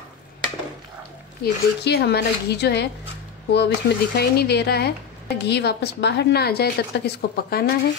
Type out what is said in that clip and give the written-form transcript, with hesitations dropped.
ये देखिए हमारा घी जो है वो अब इसमें दिखाई नहीं दे रहा है। घी वापस बाहर ना आ जाए तब तक इसको पकाना है।